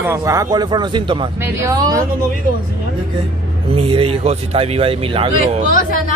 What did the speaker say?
Ajá, ¿cuáles fueron los síntomas? Me dio... No, no, no, ¿de qué? Mire, hijo, si está viva de milagro. Tu esposa.